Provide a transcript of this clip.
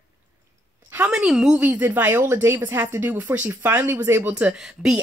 How many movies did Viola Davis have to do before she finally was able to be